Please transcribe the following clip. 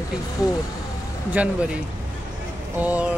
24 जनवरी और।